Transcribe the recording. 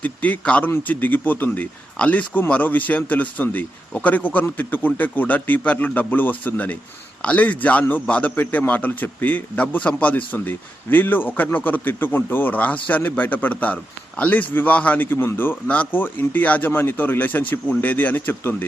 తిట్టి కారు నుంచి దిగిపోతుంది. అలీస్కు మరో విషయం తెలుస్తుంది. ఒకరికొకరు తిట్టుకుంటే కూడా టీప్యాట్లో డబ్బులు వస్తుందని. అలీస్ జాన్ను బాధ పెట్టే మాటలు చెప్పి డబ్బు సంపాదిస్తుంది. వీళ్ళు ఒకరినొకరు తిట్టుకుంటూ రహస్యాన్ని బయటపెడతారు. అలీస్ వివాహానికి ముందు నాకు ఇంటి యాజమానితో రిలేషన్షిప్ ఉండేది అని చెప్తుంది.